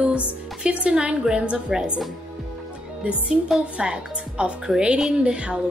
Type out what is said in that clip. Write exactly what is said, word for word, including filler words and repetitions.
Use fifty-nine grams of resin. The simple fact of creating the Hello